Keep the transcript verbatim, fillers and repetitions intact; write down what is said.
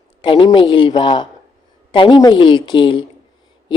தனிமையில் வா, தனிமையில் கேள்.